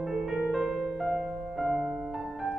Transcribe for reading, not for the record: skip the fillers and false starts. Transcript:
(no speech)